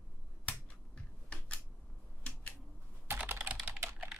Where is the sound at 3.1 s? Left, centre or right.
Right.